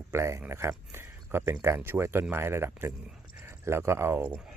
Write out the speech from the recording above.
แปลงนะครับ ก็เป็นการช่วยต้นไม้ระดับหนึ่ง แล้วก็เอา